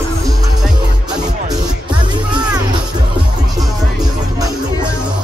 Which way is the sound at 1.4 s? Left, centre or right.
Centre.